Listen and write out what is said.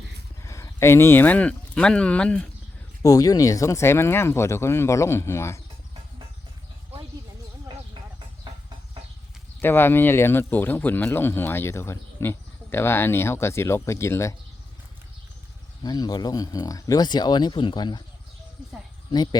ไอ้นี่มันปลูกอยู่นี่สงสัยมันงามโพดทุกคนมันบ่ลงหัว โอ้ยดินอันนี้มันบ่ลงหัวดอก แต่ว่ามีเหรียญมันปลูกทั้งผุนมันลงหัวอยู่ทุกคนนี่ แต่ว่าอันนี้เฮาก็สิลกไปกินเลย มันบ่ลงหัว หรือว่าสิเอาอันนี้พุ่นก่อนวะ ไม่ใช่ ในแป